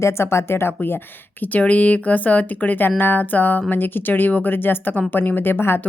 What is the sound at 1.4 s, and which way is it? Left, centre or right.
Speech, left.